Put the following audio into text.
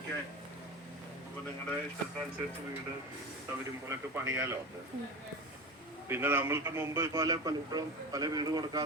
അപ്പൊ നിങ്ങളുടെ ഇഷ്ടത്തിനനുസരിച്ച് വീട് സൗകര്യം പോലൊക്കെ പണിയാലോ. പിന്നെ നമ്മൾ മുമ്പ് പോലെ പലപ്പോഴും പല വീട് കൊടുക്കാൻ.